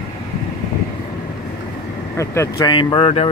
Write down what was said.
That's that same bird that